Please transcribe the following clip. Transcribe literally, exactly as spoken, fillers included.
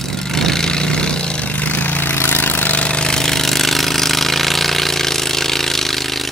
(no speech)